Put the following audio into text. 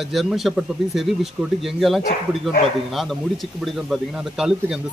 German shepherd puppies heavy bush கோட்டுக்கு எங்கெல்லாம் சிக்கு பிடிக்கும்னு பார்த்தீங்கன்னா, அந்த முடி சிக்கு பிடிக்கும்னு பார்த்தீங்கன்னா அந்த கழுத்துக்கு எந்த